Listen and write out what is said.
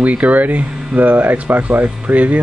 Week already, the Xbox Live preview.